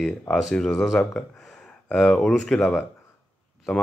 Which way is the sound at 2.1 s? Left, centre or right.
Centre.